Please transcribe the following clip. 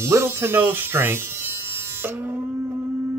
Little to no strength.